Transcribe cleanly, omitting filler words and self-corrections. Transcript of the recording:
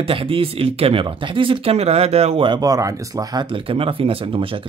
تحديث الكاميرا. تحديث الكاميرا هذا هو عبارة عن إصلاحات للكاميرا. في ناس عندهم مشاكل.